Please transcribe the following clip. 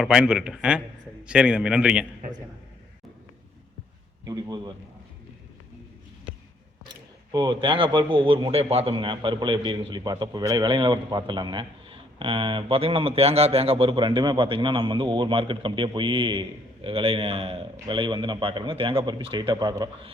பயன்பெறட்டும். சரிங்க தம்பி, நன்றிங்க. எப்படி போகுது பாருங்க. இப்போது தேங்காய் பருப்பு ஒவ்வொரு மூட்டையை பார்த்தோமுங்க. பருப்பெல்லாம் எப்படி இருக்குன்னு சொல்லி பார்த்தோம். இப்போ விலை நிலவரத்தை பார்த்தலாங்க. பார்த்தீங்கன்னா நம்ம தேங்காய் பருப்பு ரெண்டுமே பார்த்தீங்கன்னா நம்ம வந்து ஒவ்வொரு மார்க்கெட் கமிட்டியாக போய் விலை வந்து நம்ம பார்க்குறோங்க. தேங்காய் பருப்பு ஸ்ட்ரைட்டாக பார்க்குறோம்.